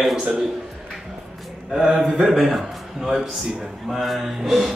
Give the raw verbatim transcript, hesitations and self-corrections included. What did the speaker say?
Em Moçambique? Uh, viver bem não, não é possível, mas.